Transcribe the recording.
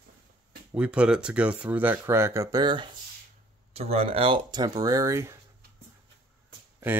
We put it to go through that crack up there to run out temporary.